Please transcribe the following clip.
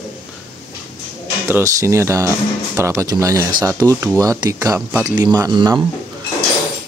Terus ini ada berapa jumlahnya ya? 1, 2, 3, 4, 5, 6.